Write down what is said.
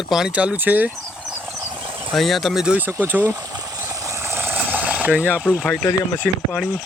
પાણી ચાલુ છે. અહીંયા તમે જોઈ શકો છો કે અહીંયા આપણું ફાઇટરિયા મશીન પાણી.